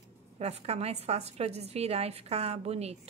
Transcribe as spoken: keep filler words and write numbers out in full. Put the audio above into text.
Pra ficar mais fácil pra desvirar e ficar bonito.